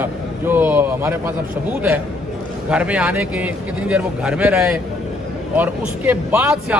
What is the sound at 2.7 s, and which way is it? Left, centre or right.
A man's voice, centre.